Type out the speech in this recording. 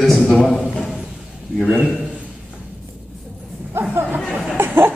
This is the one. You ready?